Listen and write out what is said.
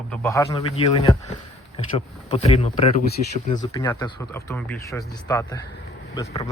До багажного відділення, якщо потрібно при русі, щоб не зупиняти автомобіль, щось дістати, без проблем.